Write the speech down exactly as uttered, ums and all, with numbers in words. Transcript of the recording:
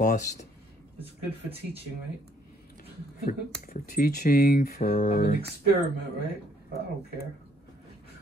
Bust. It's good for teaching, right? For, for teaching, for... I'm an experiment, right? I don't care.